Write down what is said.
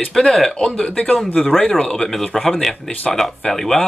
It's been they got under the radar a little bit, Middlesbrough, haven't they? I think they've started out fairly well.